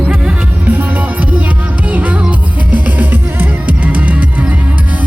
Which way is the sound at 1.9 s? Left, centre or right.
Right.